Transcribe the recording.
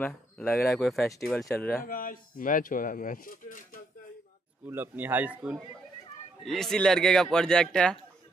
लग रहा है कोई फेस्टिवल चल रहा है। मैच हो रहा है, मैच। स्कूल अपनी हाई स्कूल, इसी लड़के का प्रोजेक्ट है।